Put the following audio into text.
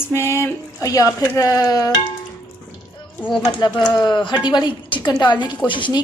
इसमें या फिर वो मतलब हड्डी वाली चिकन डालने की कोशिश नहीं।